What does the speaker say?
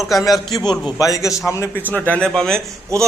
আমি আর কি বলবো, বাইকের সামনে পিছনে ডানে বামে কোথাও।